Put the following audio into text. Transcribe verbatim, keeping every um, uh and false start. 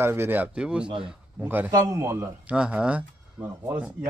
Beryapti bu. Qarang. Bu qarang. Bu mollar. Aha. Mana xolis.